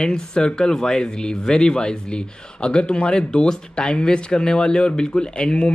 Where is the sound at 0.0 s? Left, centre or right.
Centre.